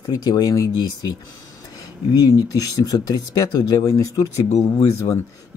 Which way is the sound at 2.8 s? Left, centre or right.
Left.